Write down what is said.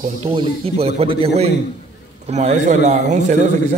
Con todo el equipo, después de que jueguen, como a eso de las 11, 12 quizás.